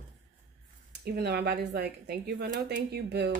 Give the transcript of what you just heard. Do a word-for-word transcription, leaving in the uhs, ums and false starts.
Even though my body's like, thank you, but no thank you, boo.